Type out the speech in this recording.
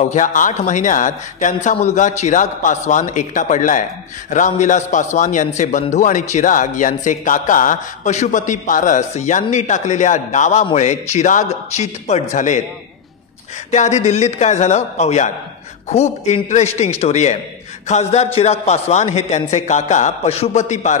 अवघ्या 8 महिन्यात त्यांचा मुलगा चिराग पासवान एकटा पडलाय. रामविलास पासवान यांचे बंधू आणि चिराग यांचे काका पशुपती पारस यांनी टाकलेल्या डावामुळे चिराग चितपट झालेत. त्याआधी दिल्लीत काय झालं पाहूयात. खूप इंटरेस्टिंग स्टोरी आहे. खासदार चिराग पासवान हे त्यांचे काका पशुपती पारस.